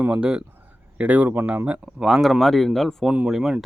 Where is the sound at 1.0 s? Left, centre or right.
Right.